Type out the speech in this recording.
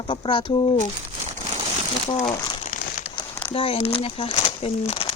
แล้วก็ปลาทู แล้วก็ได้อันนี้นะคะ เป็น